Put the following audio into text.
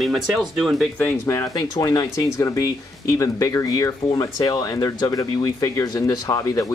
Mattel's doing big things, man. I think 2019 is going to be even bigger year for Mattel and their WWE figures in this hobby that we